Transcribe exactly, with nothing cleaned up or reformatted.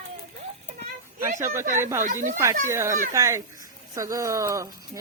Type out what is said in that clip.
अशा प्रकारे भाऊजींनी पाठी काय सगळं.